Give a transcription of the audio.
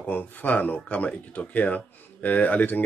Kwa mfano kama ikitokea.